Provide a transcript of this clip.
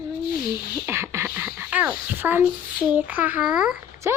อ้าวฟันสีขาว ใช่